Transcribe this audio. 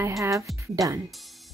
I have done.